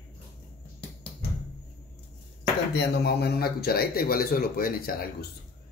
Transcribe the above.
Están tirando más o menos una cucharadita, igual eso lo pueden echar al gusto.